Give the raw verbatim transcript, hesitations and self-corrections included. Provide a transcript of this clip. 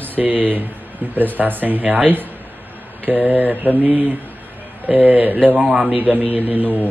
Você me emprestar cem reais, que é pra mim é, levar uma amiga minha ali no...